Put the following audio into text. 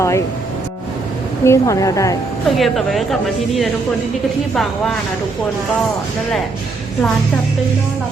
100นี่ของเราได้ โอเคต่อไปก็กลับมาที่นี่นะทุกคนที่นี่ก็ที่บางหว่านะทุกคนก็นั่นแหละ ร้านจับเต้นน่ารัก